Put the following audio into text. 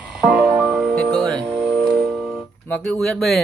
Hết cỡ này. Mà cái USB.